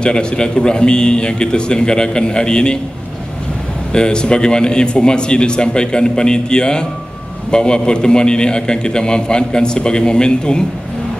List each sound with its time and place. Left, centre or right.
0.0 s a man's voice: left
3.9 s a man's voice: left